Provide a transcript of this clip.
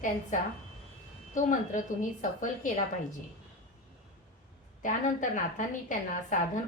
त्यांचा तो मंत्र तुम्ही सफल केला पाहिजे. त्यानंतर नाथांनी त्यांना साधन.